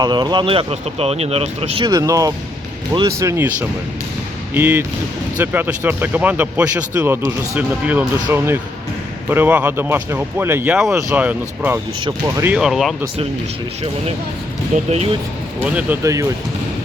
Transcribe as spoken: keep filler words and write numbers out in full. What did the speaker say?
Орландо як розтоптали? Ні, не розтрощили, але були сильнішими. І ця п'ята, четверта команда пощастила дуже сильно Клівленду, що у них перевага домашнього поля. Я вважаю насправді, що по грі Орландо сильніше, і що вони додають, вони додають.